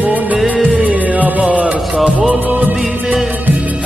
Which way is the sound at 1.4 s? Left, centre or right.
Right.